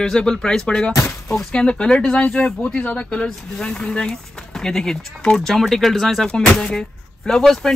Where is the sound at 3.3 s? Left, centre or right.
Centre.